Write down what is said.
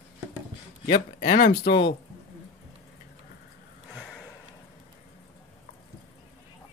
Yep, and I'm still...